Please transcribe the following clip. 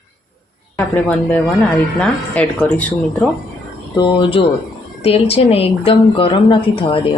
આપણે one by one આ રીતના એડ કરીશું મિત્રો. તો જો, તેલ છે ને એકદમ ગરમ નથી થવા દેવાનું.